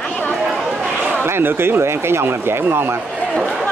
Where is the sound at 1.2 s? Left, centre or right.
Right.